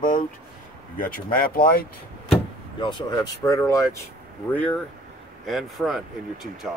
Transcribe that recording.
Boat. You got your map light. You also have spreader lights rear and front in your T-top.